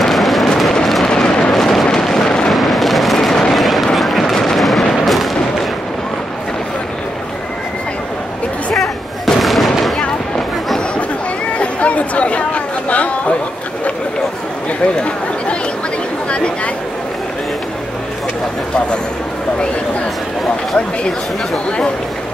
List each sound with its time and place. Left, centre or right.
0.0 s vehicle: centre
1.0 s vehicle: centre
1.5 s a sound: centre
2.5 s artillery fire: centre
9.2 s fireworks: centre
11.5 s chatter: left
16.3 s a sound: left